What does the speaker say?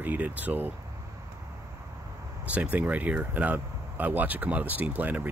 Heated, so same thing right here. And I watch it come out of the steam plant every